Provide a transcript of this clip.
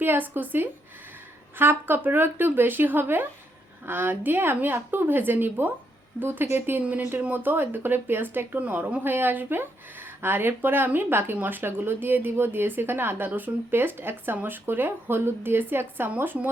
পেঁয়াজ কুচি হাফ কাপেরও একটু বেশি হবে, দিয়ে আমি একটু ভেজে নিব 2 থেকে 3 মিনিটের মতো। এতে করে পেঁয়াজটা একটু নরম হয়ে আসবে। আর এরপরে আমি বাকি মশলাগুলো দিয়ে দিব। দিয়েছি এখানে আদা রসুন পেস্ট 1 চামচ করে, হলুদ দিয়েছি 1 চামচ।